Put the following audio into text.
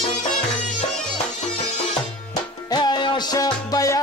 ای عاشق.